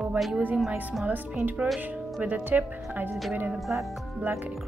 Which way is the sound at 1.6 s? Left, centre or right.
Centre.